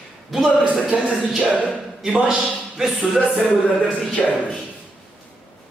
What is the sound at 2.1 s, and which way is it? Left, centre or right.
A man's voice, centre.